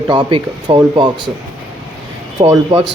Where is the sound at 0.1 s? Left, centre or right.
Centre.